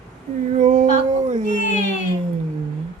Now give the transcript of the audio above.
Yun.